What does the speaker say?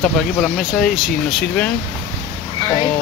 Está por aquí por las mesas y si nos sirven.